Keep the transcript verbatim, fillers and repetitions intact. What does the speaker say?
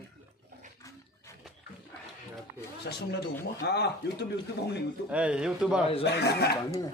Sasung na do mo. Ah, YouTube YouTube YouTube. Hey, YouTuber.